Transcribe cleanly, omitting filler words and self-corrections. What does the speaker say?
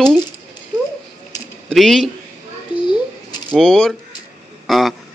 2 3 4. हाँ।